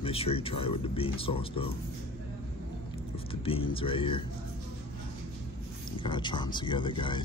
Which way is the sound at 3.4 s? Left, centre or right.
Centre.